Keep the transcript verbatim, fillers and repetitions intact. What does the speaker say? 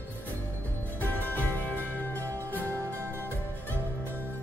(no speech)